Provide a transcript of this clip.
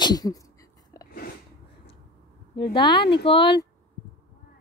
You're done, Nicole?